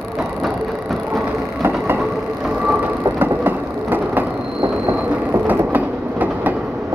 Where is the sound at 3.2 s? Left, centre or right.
Right.